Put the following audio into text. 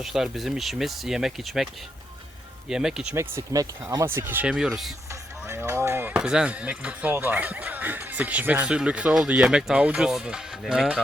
Arkadaşlar, bizim işimiz yemek içmek. Yemek içmek sikmek ama sikişemiyoruz. Kuzen. Yemek lüks oldu. Sikişmek lüks oldu. Yemek daha ucuz. Oldu. Yemek.